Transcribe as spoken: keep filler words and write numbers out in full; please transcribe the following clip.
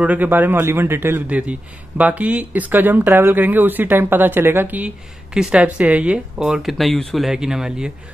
Product के बारे में और इवन डिटेल भी दे दी। बाकी इसका जब हम ट्रैवल करेंगे उसी टाइम पता चलेगा कि किस टाइप से है ये और कितना यूजफुल है कि नहीं हमारे लिए।